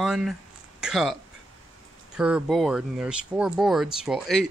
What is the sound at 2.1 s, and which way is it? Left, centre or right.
Speech, centre.